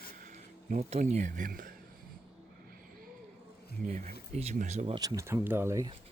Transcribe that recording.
No to nie wiem. Nie wiem. Idźmy, zobaczmy tam dalej.